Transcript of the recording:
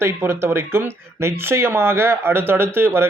பொறுத்த வரைக்கும் நிச்சயமாக அடுத்தடுத்து வர.